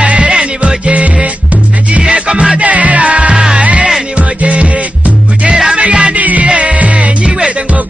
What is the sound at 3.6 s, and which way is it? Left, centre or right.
Music, right.